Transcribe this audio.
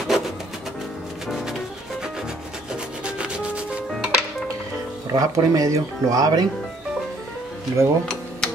Lo raja por en medio, lo abren, luego.